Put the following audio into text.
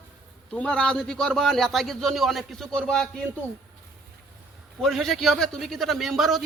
তোমরা রাজনীতি করবা, নেতাগির জন্য অনেক কিছু করবা, কিন্তু পরিশেষে কি হবে? তুমি কিন্তু একটা মেম্বারও।